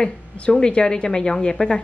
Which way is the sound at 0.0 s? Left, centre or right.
Centre.